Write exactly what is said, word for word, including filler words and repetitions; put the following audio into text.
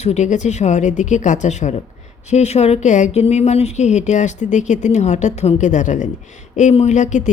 ছুটে গেছে শহরের দিকে কাঁচা সড়ক। সেই সড়কে একজন মেয়ে মানুষকে হেঁটে আসতে দেখে তিনি হঠাৎ থমকে দাঁড়ালেন। এই মহিলাকে।